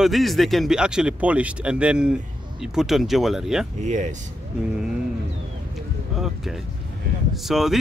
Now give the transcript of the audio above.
So these, they can be actually polished and then you put on jewelry, yeah? Yes. Okay. So